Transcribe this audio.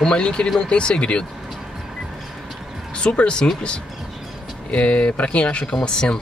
O MyLink ele não tem segredo. Super simples. Para quem acha que é uma